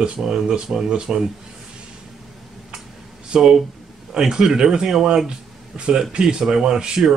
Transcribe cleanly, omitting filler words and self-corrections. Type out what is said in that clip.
This one, this one, this one. So I included everything I wanted for that piece that I want to shear.